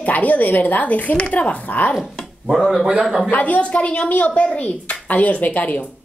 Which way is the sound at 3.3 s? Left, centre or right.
Left.